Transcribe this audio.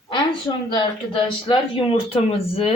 En sonunda arkadaşlar yumurtamızı.